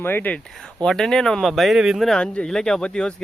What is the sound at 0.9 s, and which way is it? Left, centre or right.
Speech, centre.